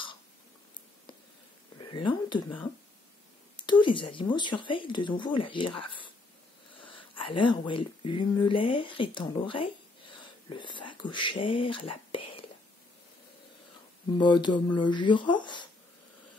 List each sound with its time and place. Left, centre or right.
1.8 s a sound: centre
3.6 s speech: centre
7.2 s speech: centre
12.1 s whispering: centre
14.1 s speech: centre